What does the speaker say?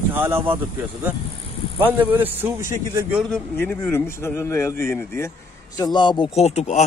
Hala vardır piyasada. Ben de böyle sıvı bir şekilde gördüm. Yeni bir ürünmüş. Zaten üzerinde yazıyor yeni diye. İşte lavabo, koltuk,